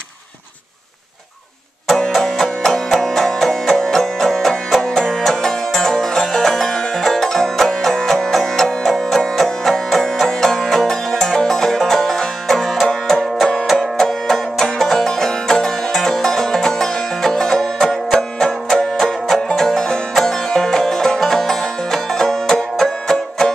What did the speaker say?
(no speech)